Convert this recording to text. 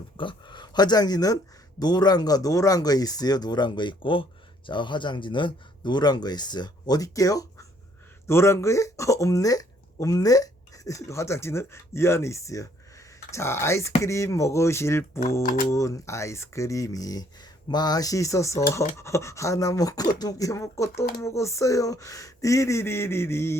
볼까? 화장지는 노란 거, 노란 거 있어요. 노란 거 있고. 자, 화장지는 노란 거 있어요. 어디 게요? 노란 거에? 없네? 없네? 화장지는 이 안에 있어요. 자, 아이스크림 먹으실 분. 아이스크림이 맛있어서 하나 먹고 두 개 먹고 또 먹었어요. 리리리리리.